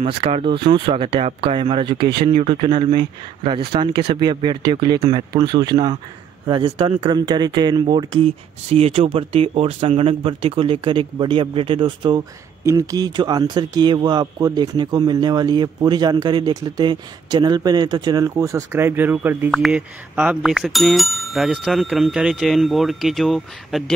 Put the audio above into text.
नमस्कार दोस्तों, स्वागत है आपका हमारा education YouTube channel में। राजस्थान के सभी अभ्यर्थियों के लिए एक महत्वपूर्ण सूचना। राजस्थान कर्मचारी चयन बोर्ड की CHO भर्ती और संगणक भर्ती को लेकर एक बड़ी अपडेट है दोस्तों। इनकी जो आंसर की है वह आपको देखने को मिलने वाली है। पूरी जानकारी देख लेते हैं। चैनल पर नहीं तो चैनल को सब्सक्राइब जरूर कर दीजिए। आप देख सकते हैं राजस्थान कर्मचारी चयन बोर्ड के जो अध्यक्ष।